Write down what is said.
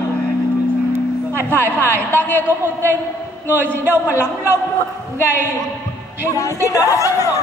Phải, ta nghe có một tên người gì đâu mà lắm lông, gầy, hình như tên đó là tên.